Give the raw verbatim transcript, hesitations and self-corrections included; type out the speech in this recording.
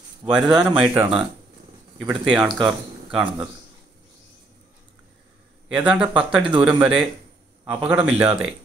വരദാനമായിട്ടാണ് ഇവിടുത്തെ ആൾക്കാർ കാണുന്നത്. ഏതാണ്ട് പത്തടി ദൂരം വരെ അപകടമില്ലാതെ.